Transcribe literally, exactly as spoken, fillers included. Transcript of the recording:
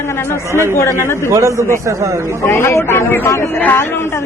వస్తున్నాయి, గోడలన్నా. గోడలు దుంకొస్తాయి సార్. కాలువ ఉంటుంది.